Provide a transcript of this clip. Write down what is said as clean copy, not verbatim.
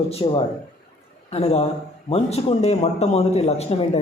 వచ్చేవాడు. అనగా మంచుకుండే మొట్టమొదటి లక్షణం ఏంటంటే.